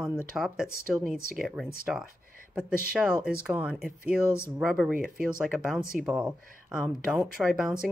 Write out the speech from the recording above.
On the top that still needs to get rinsed off. But the shell is gone. It feels rubbery. It feels like a bouncy ball. Don't try bouncing.